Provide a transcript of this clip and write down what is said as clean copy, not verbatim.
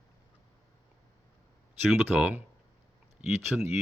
지금부터 2020.